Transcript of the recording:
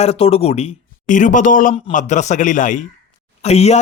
ത്തോടുകൂടി 20ഓളം മദ്രസകളിലായി.